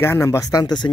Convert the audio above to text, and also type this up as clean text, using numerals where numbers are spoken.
Ganan bastante, señores.